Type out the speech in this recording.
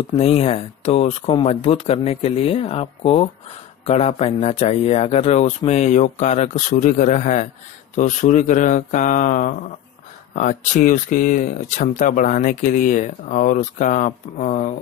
नहीं है तो उसको मजबूत करने के लिए आपको कड़ा पहनना चाहिए। अगर उसमें योग कारक सूर्य ग्रह है तो सूर्य ग्रह का अच्छी उसकी क्षमता बढ़ाने के लिए और उसका।